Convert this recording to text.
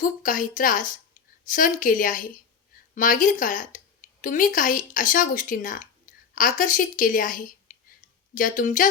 खूप काही त्रास सहन केले आहे. मागील काळात तुम्ही काही अशा गोष्टींना आकर्षित केले आहे ज्या तुमच्या.